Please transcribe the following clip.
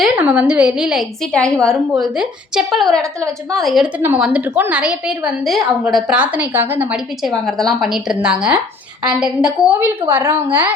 நம்ம வந்து வெளியில் எக்ஸிட் ஆகி வரும்பொழுது செப்பல் ஒரு இடத்துல வச்சுருந்தோம், அதை எடுத்துகிட்டு நம்ம வந்துட்டு இருக்கோம். நிறைய பேர் வந்து அவங்களோட பிரார்த்தனைக்காக இந்த மடிப்பிச்சை வாங்குறதெல்லாம் பண்ணிட்டு இருந்தாங்க. அண்ட் இந்த கோவிலுக்கு வர்றவங்க.